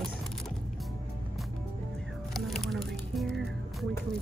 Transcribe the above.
Another one over here, weekly.